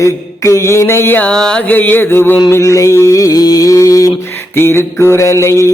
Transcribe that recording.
இணையாக எதுவும் இல்லை. திருக்குறளை.